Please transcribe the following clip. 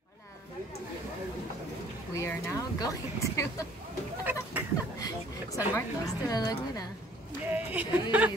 We are now going to San Marcos de la Laguna. Yay! Hey.